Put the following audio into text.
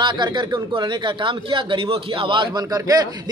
कर करके उनको रहने का काम किया, गरीबों की आवाज़ बन करके।